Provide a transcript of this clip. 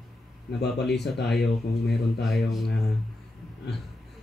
Nababalisa tayo kung meron tayong